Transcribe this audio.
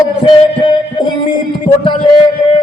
মধ্যে উম্মিদ পোর্টালে।